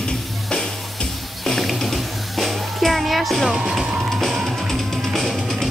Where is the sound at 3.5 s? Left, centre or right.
Centre.